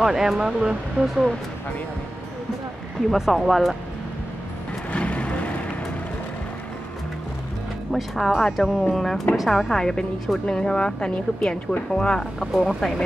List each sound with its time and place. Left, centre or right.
0.0 s speech: centre
3.1 s speech: centre
4.9 s vehicle: left
7.9 s speech: centre
10.4 s speech: centre